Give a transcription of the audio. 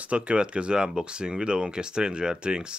A következő unboxing videónk egy Stranger Things.